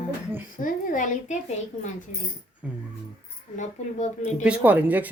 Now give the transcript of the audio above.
సూది తగిలితే పైకి మంచిది. నొప్పులు బొప్పులు ఉంటే ఇప్పించుకోవాలి ఇంజక్షన్.